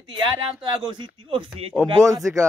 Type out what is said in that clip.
Yaa Daamxoo yaa goosiitti obsi jechuudha. Obboon sika.